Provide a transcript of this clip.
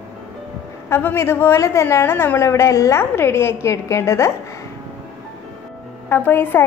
അപ്പം ഇതുപോലെ തന്നെയാണ് നമ്മളിവിടെ എല്ലാം റെഡിയാക്കി എടുക്കേണ്ടത്. അപ്പോൾ ഈ